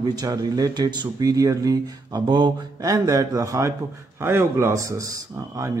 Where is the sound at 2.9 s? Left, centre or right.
Right.